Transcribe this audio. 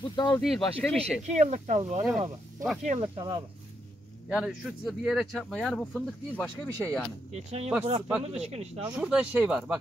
Bu dal değil, başka bir şey. 2 yıllık dal bu Evet. abi. Bu 2 yıllık dal abi. Yani şu bir yere çarpma. Yani bu fındık değil, başka bir şey yani. Geçen yıl Bak, bıraktığımız 3 gün işte abi. Şurada şey var. Bak.